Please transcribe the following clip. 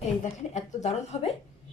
এই দেখেন এত দারুণ হবে।